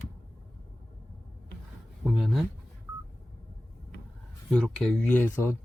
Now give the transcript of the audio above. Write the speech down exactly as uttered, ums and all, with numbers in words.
보면은 이렇게 위에서.